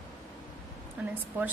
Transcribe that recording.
અને સ્પર્શ.